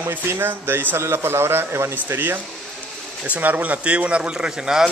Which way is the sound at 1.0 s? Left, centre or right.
Right.